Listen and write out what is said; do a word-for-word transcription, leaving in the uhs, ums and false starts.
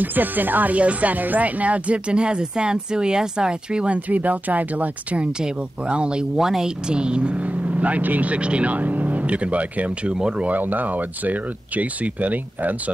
Tipton Audio Centers. Right now, Tipton has a Sansui S R three one three Belt Drive Deluxe turntable for only one eighteen. nineteen sixty-nine. You can buy Cam two motor oil now at Zayre, J C Penney, and Sun.